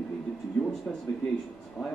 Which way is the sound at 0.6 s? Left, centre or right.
Centre.